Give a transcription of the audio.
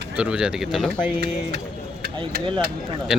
తూర్పు జాతి గిత్తలు. 85,000 అడుగుతున్నారు.